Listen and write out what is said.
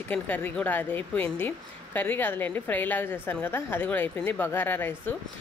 Chicken curry కూడా అది అయిపోయింది. కర్రీ కాదులేండి, ఫ్రై లాగా చేశాను కదా, అది కూడా అయిపోయింది. బగారా రైసు.